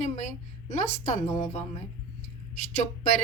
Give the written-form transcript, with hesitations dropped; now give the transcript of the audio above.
Настановами, щоб.